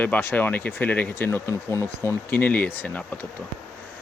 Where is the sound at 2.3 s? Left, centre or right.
Left.